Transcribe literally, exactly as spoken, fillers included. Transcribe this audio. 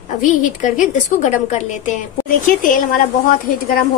अभी हीट करके इसको गर्म कर लेते हैं। देखिए तेल हमारा बहुत हीट गर्म हो।